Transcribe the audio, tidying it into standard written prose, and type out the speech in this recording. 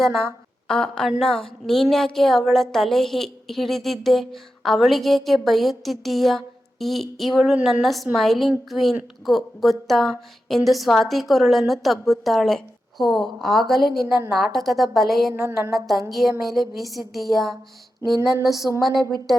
ಅಣ್ಣ, ನೀನ್ಯಾಕೆ ಅವಳ ತಲೆ ಹಿಡಿದಿದ್ದೆ? ಅವಳಿಗೇಕೆ ಬೈಯುತ್ತಿದ್ದೀಯಾ? ಇವಳು ನನ್ನ ಸ್ಮೈಲಿಂಗ್ ಕ್ವೀನ್ ಗೊತ್ತಾ ಎಂದು ಸ್ವಾತಿ ಕೊರಳನ್ನು ತಬ್ಬುತ್ತಾಳೆ. ಹೋ, ಆಗಲೇ ನಿನ್ನ ನಾಟಕದ ಬಲೆಯನ್ನು ನನ್ನ ತಂಗಿಯ ಮೇಲೆ ಬೀಸಿದ್ದೀಯಾ? ನಿನ್ನನ್ನು ಸುಮ್ಮನೆ ಬಿಟ್ಟರೆ.